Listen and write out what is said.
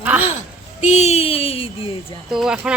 দিয়ে যা। তো এখন।